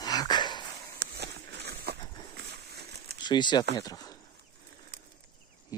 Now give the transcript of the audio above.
Так. 60 метров.